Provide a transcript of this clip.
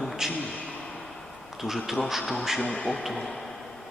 Ci, którzy troszczą się o to,